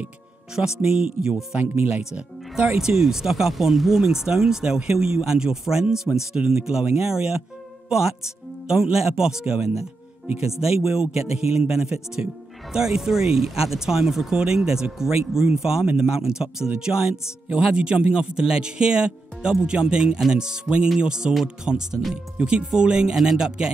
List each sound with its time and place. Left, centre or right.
0.6 s speech: centre
2.8 s speech: centre
8.6 s speech: centre